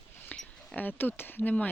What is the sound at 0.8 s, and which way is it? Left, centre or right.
Speech, left.